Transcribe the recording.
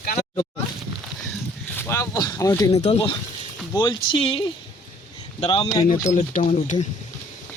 আমার টেনে তোল। বলছি, দাঁড়াও, আমি টেনে তোল একটু আমার উঠে।